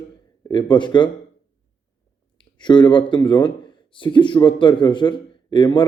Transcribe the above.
Başka şöyle baktığım zaman 8 Şubat'ta arkadaşlar.